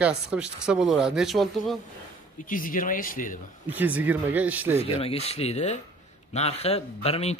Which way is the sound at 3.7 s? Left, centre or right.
Centre.